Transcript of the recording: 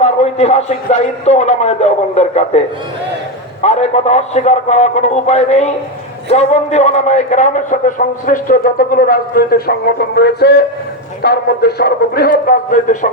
ঐতিহাসিক দায়িত্ব ওলামায়ে দেওবন্দের কাছে। আর এ কথা অস্বীকার করার কোনো উপায় নেই। দেওবন্দি ওলামায়ে কেরামের সাথে সংশ্লিষ্ট যতগুলো রাজনৈতিক সংগঠন রয়েছে, তার মধ্যে সর্ববৃহৎ রাজনৈতিক।